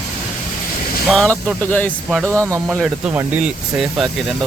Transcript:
നാളെ തൊട്ട് ഗൈസ് പടുത നമ്മളെടുത്ത് വണ്ടിയിൽ സേഫ് ആക്കിയിട്ടുണ്ട്.